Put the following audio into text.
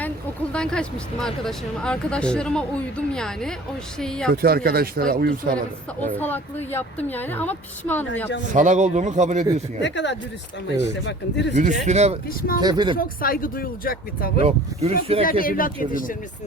Ben okuldan kaçmıştım arkadaşlarıma. Arkadaşlarıma uydum yani. O şeyi yaptım Kötü arkadaşlara yani. Ayıptır uyum sağladı. söylemesi. O salaklığı yaptım yani ama pişmanım yaptım. Salak olduğunu kabul ediyorsun yani. Ne kadar dürüst ama işte bakın dürüstçe. Dürüstlüğüne kefilim. Pişmanlık çok saygı duyulacak bir tavır. Yok, dürüstlüğüne Çok güzel bir evlat kefilim çocuğumun. yetiştirmişsin.